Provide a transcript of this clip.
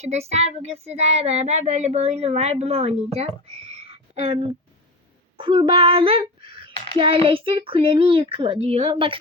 Arkadaşlar, bugün sizlerle beraber böyle bir oyunum var. Bunu oynayacağız. Kurbanı yerleştir, kuleni yıkma diyor. Bakın.